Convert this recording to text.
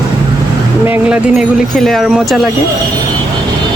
মেঘলা দিন এগুলি খেলে আর মজা লাগে।